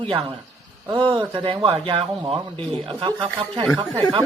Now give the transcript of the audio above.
กอย่างน่ะ เออ แสดงว่ายาของหมอมันดี อ่ะ ครับ ครับ ครับ ใช่ครับ ใช่ครับ